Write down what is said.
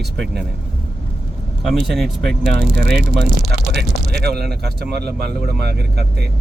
ఇడిచిపెట్టినా నేను. కమిషన్ ఇడిచిపెట్టినా. ఇంకా రేటు మంచి తక్కువ రేటు వేరే వాళ్ళ కస్టమర్ల బండ్లు కూడా మా దగ్గరికి వస్తే.